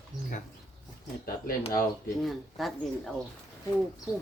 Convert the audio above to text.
ครับ ให้ตัดเล่นเอาติ แม่นตัดดินเอาผู้